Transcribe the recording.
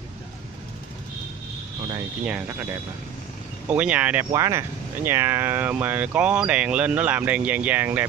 Ở đây cái nhà rất là đẹp nè. Ô, cái nhà đẹp quá nè. Cái nhà mà có đèn lên nó làm đèn vàng vàng đẹp.